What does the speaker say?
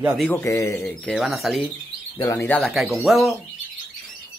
Ya os digo que van a salir de las nidadas que hay con huevos.